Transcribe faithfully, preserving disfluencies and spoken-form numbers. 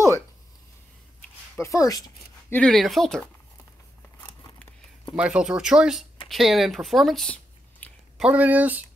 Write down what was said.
Fluid. But first, you do need a filter. My filter of choice, K and N Performance. Part of it is